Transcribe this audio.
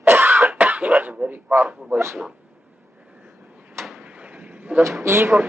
He was a very powerful Vaishnava. Just eve of